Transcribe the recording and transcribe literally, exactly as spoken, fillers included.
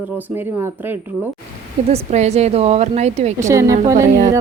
Rosemary മാത്രമേ ഇട്ടുള്ളൂ. ഇത് spray ചെയ്ത് ഓവർനൈറ്റ് വെക്കണം. എന്നെ പോലെ.